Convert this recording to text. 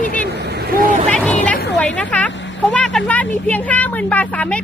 ที่ดินถูกและดีและสวยนะคะเขาว่ากันว่ามีเพียง 50,000 บาทสามารถ